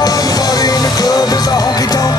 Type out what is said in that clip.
Party in the club is a honky tonk.